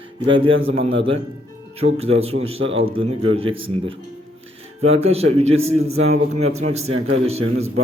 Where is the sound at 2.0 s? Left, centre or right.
Right.